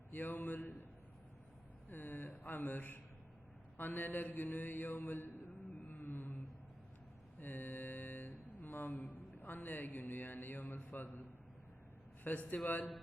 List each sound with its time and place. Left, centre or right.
0.1 s speech: left
1.9 s speech: left
5.9 s a sound: left
9.1 s speech: left
12.2 s speech: left